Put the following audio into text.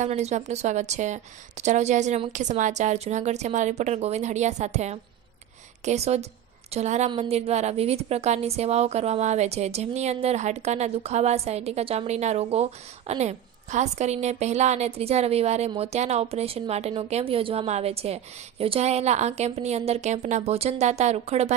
ન્યૂઝમાં આપનું સ્વાગત છે. તો ચાલો જે આજના મુખ્ય સમાચાર જૂનાગઢથી અમારા રિપોર્ટર ગોવિંદ હડિયા સાથે. કેશોદ જલારામ મંદિર દ્વારા વિવિધ પ્રકારની સેવાઓ કરવામાં આવે છે, જેમની અંદર હાડકાના દુખાવા, સાયટિકા, ચામડીના રોગો અને ખાસ કરીને પહેલા અને ત્રીજા રવિવારે મોતિયાના ઓપરેશન માટેનો કેમ્પ યોજવામાં આવે છે. યોજાયેલા આ કેમ્પની અંદર કેમ્પના ભોજનદાતા રૂખડભાઈ.